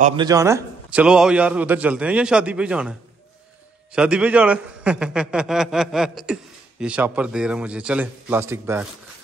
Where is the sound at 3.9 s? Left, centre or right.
Centre.